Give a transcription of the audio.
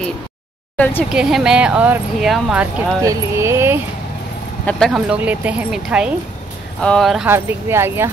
निकल चुके हैं मैं और भैया मार्केट के लिए। तब तक हम लोग लेते हैं मिठाई, और हार्दिक भी आ गया।